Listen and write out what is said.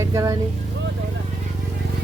કરવાની.